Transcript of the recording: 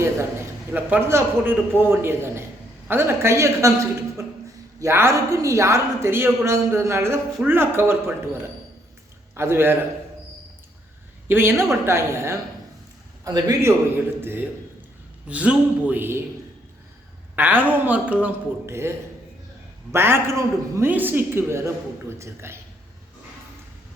தானே, இல்லை பர்தா போட்டுக்கிட்டு போக வேண்டியது தானே, அதில் கையை காமிச்சிக்கிட்டு போகிற. யாருக்கும் நீ யாருன்னு தெரியக்கூடாதுன்றதுனால தான் ஃபுல்லாக கவர் பண்ணிட்டு வர. அது வேறு. இவன் என்ன பண்ணிட்டாங்க, அந்த வீடியோவை எடுத்து ஜூம் போய் ஆரோ மார்க்கெல்லாம் போட்டு பேக்ரவுண்டு மியூசிக்கு வேறு போட்டு வச்சுருக்காங்க.